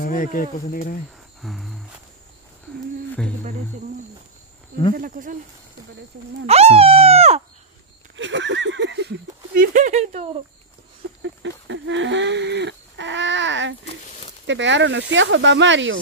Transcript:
Ve qué cosa negra es. Se parece un mono. ¿Esa es la cosa? Se parece un mono. ¡Ah! ¡Video! Ah, te pegaron los piojos, va Mario.